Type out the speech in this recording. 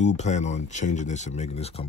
Do plan on changing this and making this come.